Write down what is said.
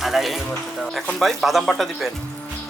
আধা কেজির মতো। এখন ভাই বাদাম বাটা দিবেন।